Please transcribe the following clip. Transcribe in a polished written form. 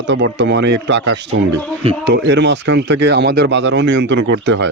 তো বর্তমানে একটু আকাশচুম্বী, তো এর মাঝখান থেকে আমাদের বাজারও নিয়ন্ত্রণ করতে হয়।